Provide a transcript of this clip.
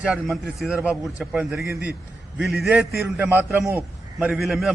మంత్రి శ్రీధర్ బాబు కూడా చెప్పడం జరిగింది. వీళ్ళు ఇదే తీరుంటే మాత్రము మరి వీళ్ళ మీద.